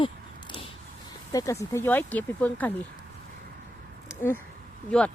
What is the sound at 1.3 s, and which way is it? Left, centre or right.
Speech, centre.